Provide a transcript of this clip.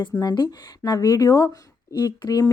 చేస్తుందండి. నా వీడియో ఈ క్రీమ్.